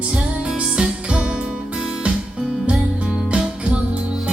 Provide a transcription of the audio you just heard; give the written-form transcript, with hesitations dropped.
เธอสักคน มันก็คง